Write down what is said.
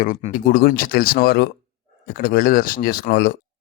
జరుగుతుంది. ఈ గుడి గురించి తెలిసిన వారు, ఇక్కడికి వెళ్ళి దర్శనం చేసుకున్న వాళ్ళు.